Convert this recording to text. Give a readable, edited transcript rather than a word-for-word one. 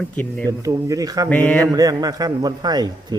กินเนี่ย เป็นตุ่มอยู่ที่ขั้น แม่น ยามแรงมาขั้นวันไพ่ถื